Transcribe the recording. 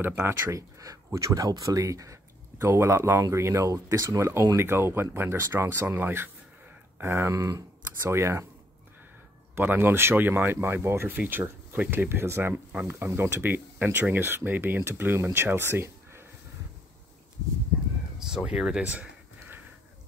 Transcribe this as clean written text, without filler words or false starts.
With a battery, which would hopefully go a lot longer. You know, this one will only go when there's strong sunlight. So yeah, but I'm going to show you my water feature quickly because I'm going to be entering it maybe into bloom in Chelsea. So here it is.